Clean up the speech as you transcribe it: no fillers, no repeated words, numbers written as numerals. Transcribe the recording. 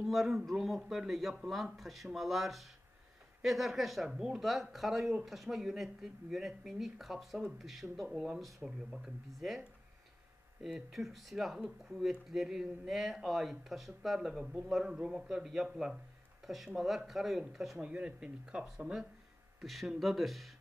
Bunların römorklarıyla yapılan taşımalar. Evet arkadaşlar, burada karayolu taşıma yönetmeliği kapsamı dışında olanı soruyor. Bakın bize Türk Silahlı Kuvvetleri'ne ait taşıtlarla ve bunların römorklarıyla yapılan taşımalar karayolu taşıma yönetmeliği kapsamı dışındadır.